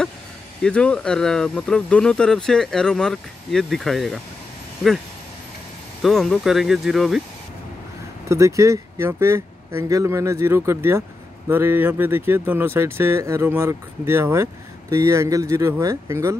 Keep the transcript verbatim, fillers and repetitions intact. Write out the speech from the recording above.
ये जो मतलब दोनों तरफ से एरो मार्क ये दिखाएगा। ओके, तो हम लोग करेंगे जीरो अभी। तो देखिए यहाँ पे एंगल मैंने जीरो कर दिया और यहाँ पे देखिए दोनों साइड से एरो मार्क दिया हुआ है, तो ये एंगल जीरो हुआ है एंगल।